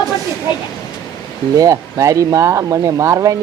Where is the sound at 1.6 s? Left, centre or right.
Right.